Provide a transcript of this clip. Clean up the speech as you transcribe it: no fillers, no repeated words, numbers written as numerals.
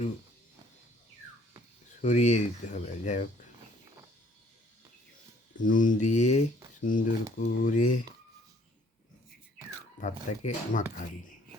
সরিয়ে দিতে হবে। যাই হোক, নুন দিয়ে সুন্দর করে ভাতটাকে মাখাই।